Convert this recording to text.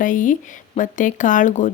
Fry ಮತ್ತು ಕಾಳುಗೊಜ್ಜು.